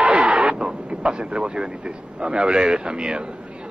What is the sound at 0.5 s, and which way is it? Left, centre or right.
A man's voice, right.